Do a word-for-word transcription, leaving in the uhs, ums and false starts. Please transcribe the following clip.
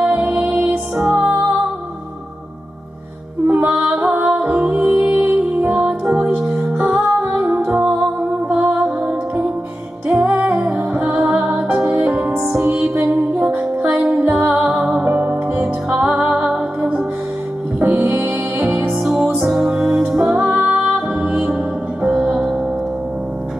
Eleison. Maria durch ein Dornwald ging, der hatte in sieben Jahren kein Laub getragen. Jesus und Maria.